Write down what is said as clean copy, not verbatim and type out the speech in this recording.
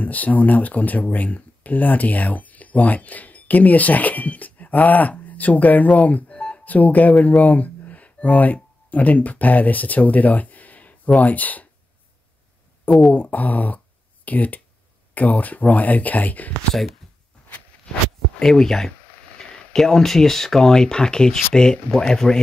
So now it's gone to ring. Bloody hell. Right, give me a second. Ah, it's all going wrong. It's all going wrong. Right, I didn't prepare this at all, did I? Right. Oh, good God. Right, okay. So, here we go. Get onto your Sky package bit, whatever it